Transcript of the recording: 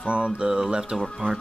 All the leftover parts.